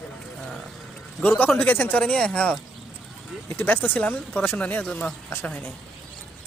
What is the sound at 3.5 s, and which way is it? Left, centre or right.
Speech, left.